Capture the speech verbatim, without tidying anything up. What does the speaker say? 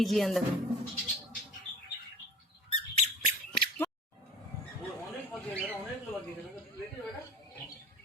Pigeon দেখো। অনেক বাকি আছে, অনেকগুলো বাকি আছে।